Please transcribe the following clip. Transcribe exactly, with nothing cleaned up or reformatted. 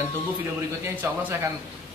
Dan tunggu video berikutnya, insya Allah saya akan.